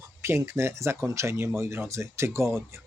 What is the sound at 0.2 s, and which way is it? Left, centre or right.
Speech, right.